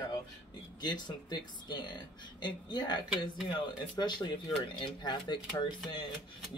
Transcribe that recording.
You get some thick skin. And yeah, because, you know, especially if you're an empathic person,